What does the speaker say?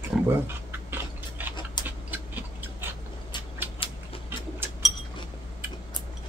안 보여?